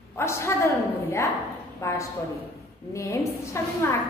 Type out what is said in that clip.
অসাধারণ মহিলা বাস করে। নেমস শামীমা।